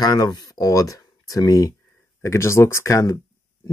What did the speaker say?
Kind of odd to me. Like, it just looks kind of